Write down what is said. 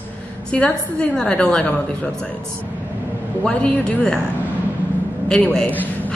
See, that's the thing that I don't like about these websites. Why do you do that? Anyway.